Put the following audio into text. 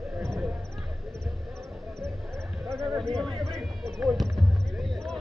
Briga, briga, briga.